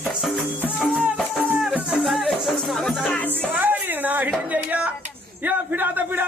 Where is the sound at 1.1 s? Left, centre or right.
Centre.